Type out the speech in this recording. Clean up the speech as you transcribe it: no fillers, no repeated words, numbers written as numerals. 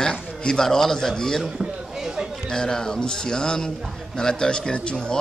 Né? Rivarola, zagueiro, era Luciano, na lateral esquerda tinha o